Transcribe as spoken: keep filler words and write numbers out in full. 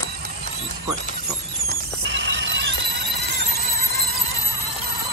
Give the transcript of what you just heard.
It's quite soft.